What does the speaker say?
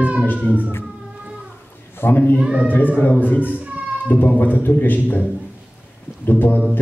În neștiință. Oamenii trăiesc călăuziți după învățături greșite, după